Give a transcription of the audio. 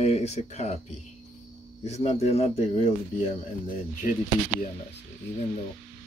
It's a copy. This is not, they're not the real BM and the JDB BMS, even though.